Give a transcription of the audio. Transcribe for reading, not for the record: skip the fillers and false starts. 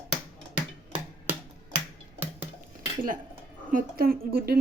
ఇలా మొత్తం గుడ్డు.